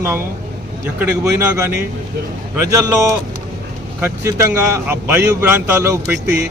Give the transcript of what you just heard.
ఎక్కడికి పోయినా కానీ ప్రజల్లో ఖచ్చితంగా ఆ భయభ్రాంతాలు పెట్టి.